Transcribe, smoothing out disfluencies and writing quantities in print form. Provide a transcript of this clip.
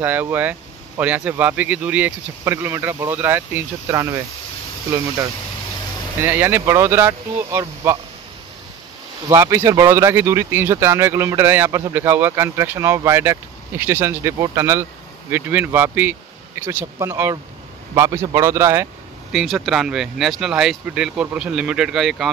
आया हुआ है। और यहाँ से वापी की दूरी 156 किलोमीटर, बड़ोदरा है 393 किलोमीटर, यानी बड़ोदरा टू और वापी से बड़ोदरा की दूरी 393 किलोमीटर है। यहाँ पर सब लिखा हुआ है construction of viaduct station depot tunnel between Vapi 156 और वापी से बड़ोदरा है 393। National high speed rail corporation limited का ये काम।